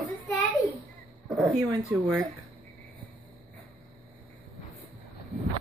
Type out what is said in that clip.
Where's Daddy? He went to work.